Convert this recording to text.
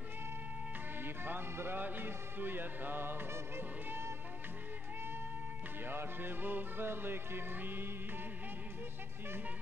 І хандра, і суєта. Я живу в великім місті.